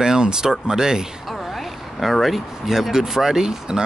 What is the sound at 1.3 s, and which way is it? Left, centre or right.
Speech, centre.